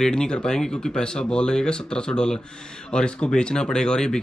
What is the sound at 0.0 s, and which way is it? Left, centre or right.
Speech, left.